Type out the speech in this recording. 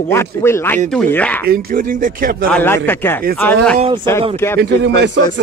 What we like to hear. Including the cap that I'm I like the cap. It's I like all South Africa, including my socks.